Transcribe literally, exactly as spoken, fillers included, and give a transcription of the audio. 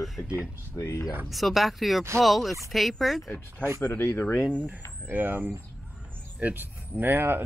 Against the... Um, So back to your pole, it's tapered? It's tapered at either end. Um, it's now.